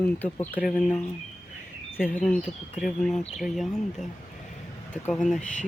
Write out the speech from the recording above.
Ґрунтопокривна. Це ґрунтопокривна троянда. Така вона.